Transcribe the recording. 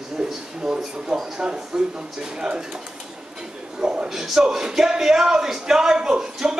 It's, you know, it's forgotten. It's like a fruit nut in the. Right. So get me out of this dive. Well, jump.